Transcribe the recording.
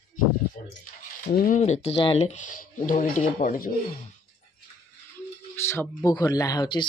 ଯେତେ ଯାହା ହେଲେ ଧୂଳି ଟିକେ ପଡ଼ିଯିବ। ସବୁ ଖୋଲା ହେଉଛି।